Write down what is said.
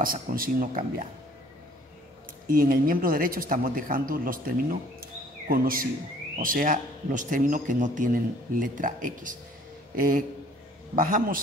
Pasa con signo cambiado. Y en el miembro derecho estamos dejando los términos conocidos, o sea, los términos que no tienen letra X. Bajamos.